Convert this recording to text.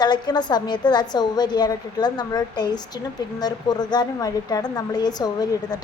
തിളയ്ക്കുന്ന സമയത്ത് ആ ചൊവ്വരിയാണ് ഇട്ടിട്ടുള്ളത്. നമ്മൾ ടേസ്റ്റിനും പിന്നെ ഒരു കുറുകാനും വേണ്ടിയിട്ടാണ് നമ്മൾ ഈ ചൊവ്വരി ഇടുന്നത്.